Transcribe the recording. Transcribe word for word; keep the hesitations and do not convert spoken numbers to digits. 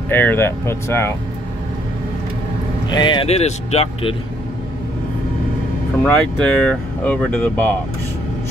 air that puts out. And it is ducted from right there over to the box.